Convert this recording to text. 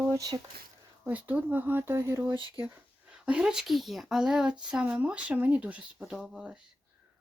Ось тут багато огірочків. Огірочки є, але от саме Маша мені дуже сподобалась.